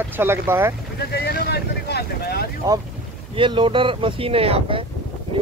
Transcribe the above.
अच्छा लगता है। अब ये लोडर मशीन है यहाँ पे।